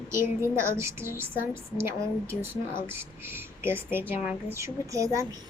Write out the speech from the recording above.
Geldiğinde alıştırırsam size onun videosunu göstereceğim arkadaşlar. Çünkü teyzem.